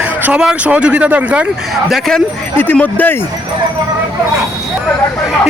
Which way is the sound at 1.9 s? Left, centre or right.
Centre.